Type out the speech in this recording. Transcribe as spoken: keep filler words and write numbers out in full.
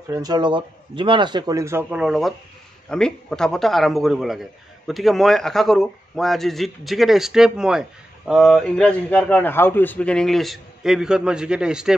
ফ্ৰেণ্ডছৰ লগত, যিমান আছে কলিগছসকলৰ লগত আমি কথা পতা আৰম্ভ কৰিব লাগে। গতিকে মই আশা কৰোঁ, মই আজি যি যিকেইটা ষ্টেপ মই ইংৰাজী শিকাৰ কাৰণে, how to speak in English, এই বিষয়ত মই যিকেইটা ষ্টেপ।